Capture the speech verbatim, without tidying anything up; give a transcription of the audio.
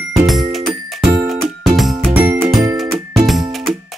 (no speech)